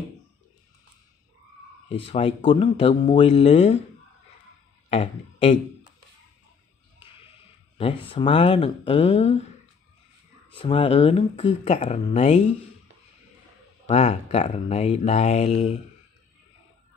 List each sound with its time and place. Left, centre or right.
1.9 s speech: centre
4.8 s a sound: centre
7.7 s speech: centre
10.5 s speech: centre
13.8 s speech: centre